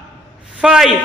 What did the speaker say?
5.